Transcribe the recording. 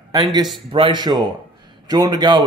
Angus Brayshaw. Drawn to goal.